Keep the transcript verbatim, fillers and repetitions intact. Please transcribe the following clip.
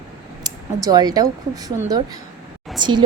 জলটাও খুব সুন্দর ছিল।